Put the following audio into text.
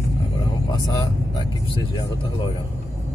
Agora vamos passar daqui pra vocês verem as outras lojas.